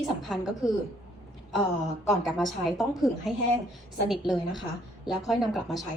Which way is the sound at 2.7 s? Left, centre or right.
Centre.